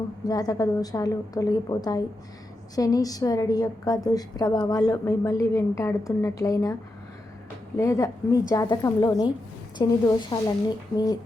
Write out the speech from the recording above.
జాతక దోషాలు తొలగిపోతాయి. శనీశ్వరుడి యొక్క దుష్ప్రభావాలు మిమ్మల్ని వెంటాడుతున్నట్లయినా లేదా మీ జాతకంలోని శని దోషాలన్నీ మీ.